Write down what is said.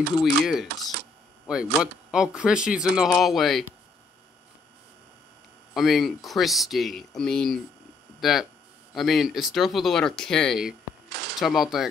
Who he is. Wait, what? Oh, Krishy's in the hallway. I mean, Christy. I mean, that. I mean, it starts with the letter K. Talking about that.